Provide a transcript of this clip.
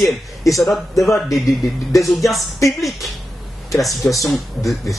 Et ça doit avoir des audiences publiques que la situation de